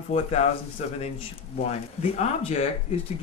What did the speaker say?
4 thousandths of an inch wide. The object is to